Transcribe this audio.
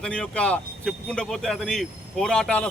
అతని యొక్క చెప్పుకుంటూ పోతే అతని పోరాటాల.